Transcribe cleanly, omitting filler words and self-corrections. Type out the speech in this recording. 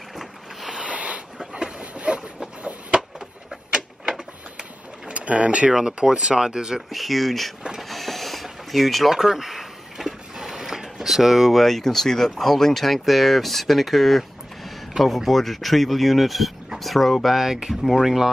And here on the port side there's a huge, huge locker. So you can see the holding tank there, spinnaker, overboard retrieval unit, throw bag, mooring line.